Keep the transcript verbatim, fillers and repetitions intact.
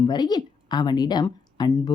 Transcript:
வரையில் அவனிடம் அன்பு.